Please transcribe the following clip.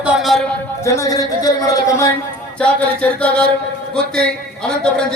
గారు, జొన్నగిరి తుగ్గలి మండల కమాండ్ చాకలి చరిత గారు, గుత్తి అనంతపురం.